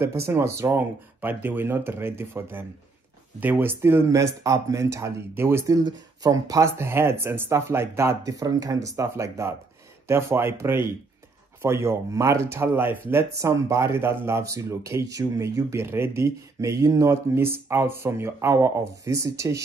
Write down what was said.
The person was wrong, but they were not ready for them. They were still messed up mentally. They were still from past hurts and stuff like that, different kind of stuff like that. Therefore, I pray for your marital life. Let somebody that loves you locate you. May you be ready. May you not miss out from your hour of visitation.